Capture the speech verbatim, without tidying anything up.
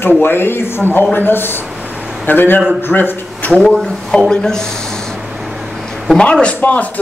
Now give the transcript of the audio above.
Away from holiness and they never drift toward holiness? Well, my response to